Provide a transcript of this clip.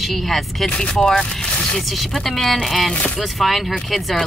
She has kids before, and she put them in and it was fine. Her kids are